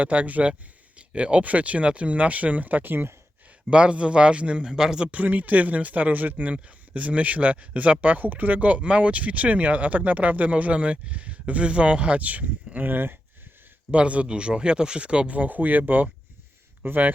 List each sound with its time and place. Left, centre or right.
0.0 s speech: right
3.7 s speech: centre
5.1 s speech: right
13.9 s speech: right